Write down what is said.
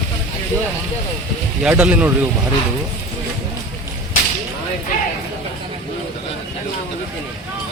ಎರಡಲ್ಲಿ ನೋಡ್ರಿ ಇವು ಭಾರಿ ಇವು.